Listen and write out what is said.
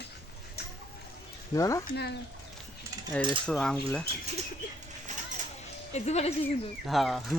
নিও না? না না। এই দেখছো আমগুলা। এই দুবারে কিন্তু। হ্যাঁ।